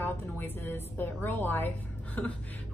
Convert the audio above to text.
Out the noises, but real life.